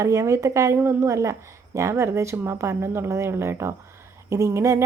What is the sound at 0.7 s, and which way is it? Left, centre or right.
A woman's voice, right.